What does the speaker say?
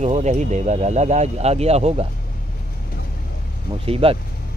हो रही, देवर अलग आ गया होगा, मुसीबत।